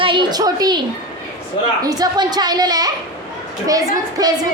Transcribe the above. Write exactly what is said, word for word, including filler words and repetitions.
ही छोटी, हिचं पण चॅनल आहे फेसबुक फेसबुक.